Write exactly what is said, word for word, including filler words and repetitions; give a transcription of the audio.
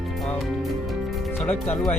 अम, सडक चालू आहे.